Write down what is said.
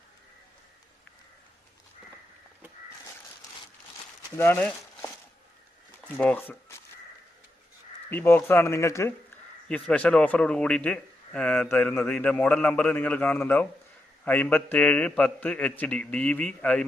ഇതാണ് ബോക്സ്. ഈ ബോക്സാണ് നിങ്ങൾക്ക് ഈ സ്പെഷ്യൽ ഓഫറോട് കൂടിയിട്ട് തരുന്നത്. ഇതിന്റെ മോഡൽ നമ്പർ നിങ്ങൾ കാണുന്നുണ്ടാവും, 5710 HD DV.